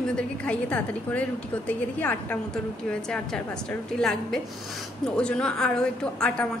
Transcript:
ওদেরকে খাইয়ে তাড়াতাড়ি করে রুটি করতে গিয়ে দেখি 8টা মতো রুটি হয়েছে, আর 4-5টা রুটি লাগবে। ওই জন্য আরও একটু আটা।